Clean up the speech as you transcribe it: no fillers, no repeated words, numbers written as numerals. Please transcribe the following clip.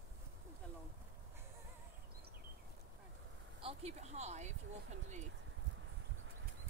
Oh, they're long. Right. I'll keep it high if you walk underneath.